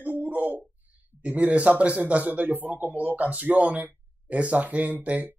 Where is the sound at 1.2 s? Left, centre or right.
Right.